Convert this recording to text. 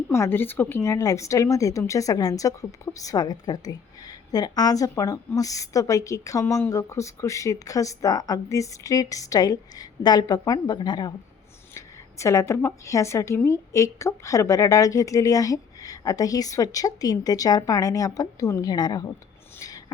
Madhuri's cooking and लाईफस्टाईलमध्ये तुमच्या सगळ्यांचं खूप खूप स्वागत करते. तर आज आपण मस्तपैकी खमंग, खुसखुशीत, खस्ता, अगदी स्ट्रीट स्टाईल दाल पकवान बघणार आहोत. चला तर मग, ह्यासाठी मी 1 कप हरभरा डाळ घेतलेली आहे. आता ही स्वच्छ 3 ते 4 पाण्याने आपण धुवून घेणार आहोत.